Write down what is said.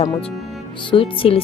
চামচ, sweet chilli.